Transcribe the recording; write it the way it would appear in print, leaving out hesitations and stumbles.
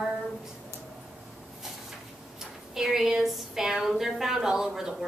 Areas found, they're found all over the world.